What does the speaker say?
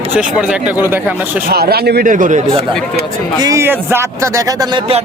শেষ পর্যায়ে একটা গরু দেখে আমরা শেষ। হ্যাঁ, রানী বিটের গরু এটি দাদা। দেখতে পাচ্ছেন। কি এর জাতটা দেখায় দেন।